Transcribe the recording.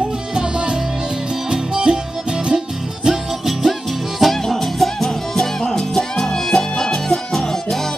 Última parte. Sí, sí, sí, sí. Zapa, zapa, zapa, zapa, zapa, zapa.